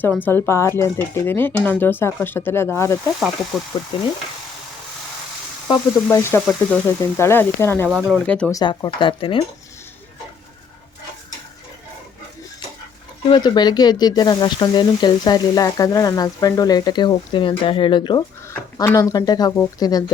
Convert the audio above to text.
ಒಂದು ಸ್ವಲ್ಪ ಆರಲಿ ಅಂತ ಇಟ್ಟಿದ್ದೀನಿ. ಇನ್ನೊಂದು ದೋಸೆ ಹಾಕೋಷ್ಟೊತ್ತಲ್ಲಿ ಅದು ಆರುತ್ತೆ, ಪಾಪು ಕೊಟ್ಬಿಡ್ತೀನಿ. ಪಾಪು ತುಂಬ ಇಷ್ಟಪಟ್ಟು ದೋಸೆ ತಿಂತಾಳೆ, ಅದಕ್ಕೆ ನಾನು ಯಾವಾಗಲೂ ಅವಳಿಗೆ ದೋಸೆ ಹಾಕ್ಕೊಡ್ತಾ ಇರ್ತೀನಿ. ಇವತ್ತು ಬೆಳಗ್ಗೆ ಎದ್ದಿದ್ದೆ, ನಂಗೆ ಅಷ್ಟೊಂದೇನು ಕೆಲಸ ಇರಲಿಲ್ಲ. ಯಾಕಂದರೆ ನನ್ನ ಹಸ್ಬೆಂಡು ಲೇಟಾಗೆ ಹೋಗ್ತೀನಿ ಅಂತ ಹೇಳಿದ್ರು. 11 ಗಂಟೆಗೆ ಹಾಗೆ ಹೋಗ್ತೀನಿ ಅಂತ.